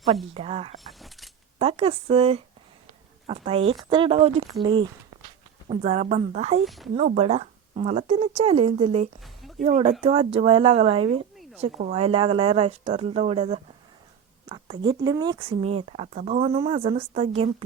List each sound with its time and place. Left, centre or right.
0.3 s speech: right
0.9 s a sound: centre
1.5 s speech: right
6.7 s speech: centre
6.9 s speech: right